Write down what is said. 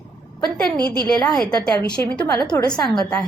पण त्यांनी दिलेला आहे, तर त्याविषयी मी तुम्हाला थोडं सांगत आहे.